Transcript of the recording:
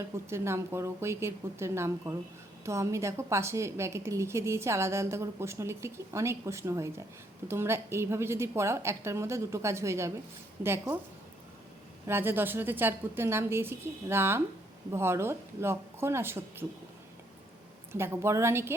পুত্রের নাম করো, কৈকেয়ীর পুত্রের নাম করো। তো আমি দেখো পাশে ব্র্যাকেটে লিখে দিয়েছি, আলাদা আলাদা করে প্রশ্ন লিখলে কি অনেক প্রশ্ন হয়ে যায়। তো তোমরা এইভাবে যদি পড়াও একটার মধ্যে দুটো কাজ হয়ে যাবে। দেখো রাজা দশরথের চার পুত্রের নাম দিয়েছি কি রাম, ভরত, লক্ষ্মণ আর শত্রুঘ্ন। দেখো বড় রানীকে।